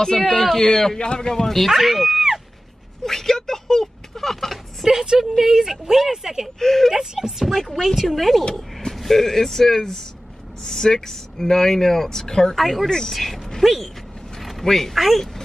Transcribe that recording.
Awesome, thank you. Y'all have a good one. You too. We got the whole box. That's amazing. Wait a second. That seems like way too many. It says 6 9-ounce cartons. I ordered 10. Wait. Wait.